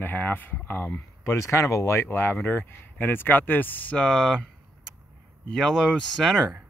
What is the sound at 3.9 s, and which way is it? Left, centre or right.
Speech, centre.